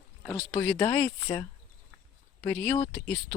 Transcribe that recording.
Розповідається період історії.